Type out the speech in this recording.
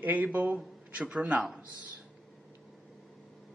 Able to pronounce.